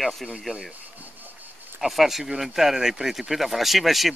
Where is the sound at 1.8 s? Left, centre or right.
Centre.